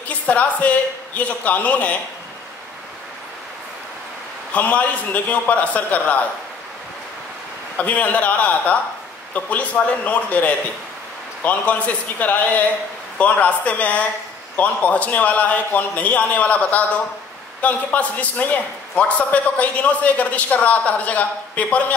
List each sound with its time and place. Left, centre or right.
0.3 s a man's voice: left
4.5 s a man's voice: left
7.7 s a man's voice: left